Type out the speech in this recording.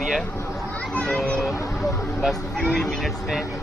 है, तो बस फ्यू ही मिनट्स में।